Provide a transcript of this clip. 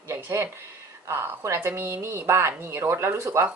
อย่างเช่น คุณอาจจะมีหนี้บ้านหนี้รถแล้วรู้สึกว่า